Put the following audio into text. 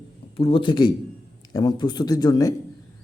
পূর্ব থেকেই এমন প্রস্তুতির জন্যে।